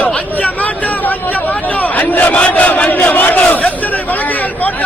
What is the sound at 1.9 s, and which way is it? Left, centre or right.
Crowd, left.